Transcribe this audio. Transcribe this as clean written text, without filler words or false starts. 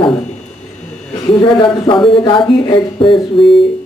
लगे। दूसरा, डॉक्टर स्वामी ने कहा कि एक्सप्रेस वे।